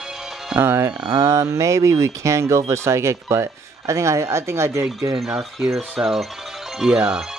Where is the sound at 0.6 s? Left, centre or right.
Right.